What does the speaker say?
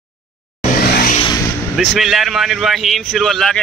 बिस्मिल्लाहिर्रहमानिर्रहीम। शुरू अल्लाह के।